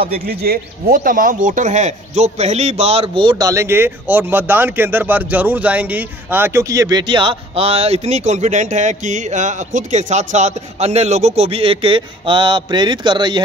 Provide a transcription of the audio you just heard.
आप देख लीजिए, वो तमाम वोटर हैं जो पहली बार वोट डालेंगे और मतदान केंद्र पर जरूर जाएंगी, क्योंकि ये बेटियां इतनी कॉन्फिडेंट हैं कि खुद के साथ साथ अन्य लोगों को भी एक प्रेरित कर रही हैं।